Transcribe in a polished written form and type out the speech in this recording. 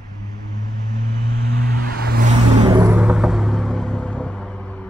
(no speech)